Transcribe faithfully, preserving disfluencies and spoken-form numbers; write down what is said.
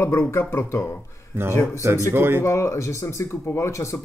Brouka proto, že No, to je jsem si vývoj. kupoval, že jsem si kupoval časopis.